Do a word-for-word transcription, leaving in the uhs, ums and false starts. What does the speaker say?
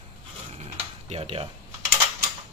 เดี๋ยวเดี๋ยว